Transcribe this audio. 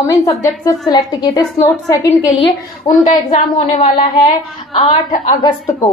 Domain subject से select किए थे स्लॉट सेकंड के लिए, उनका एग्जाम होने वाला है 8 अगस्त को।